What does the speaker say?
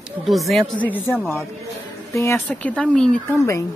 219. Tem essa aqui da Mini também.